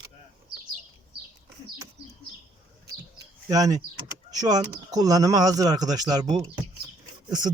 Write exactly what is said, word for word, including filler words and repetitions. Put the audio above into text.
Yani şu an kullanıma hazır arkadaşlar bu ısı.